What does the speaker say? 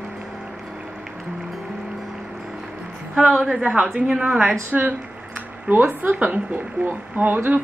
Hello，大家好，今天呢来吃螺蛳粉火锅。哦，这个。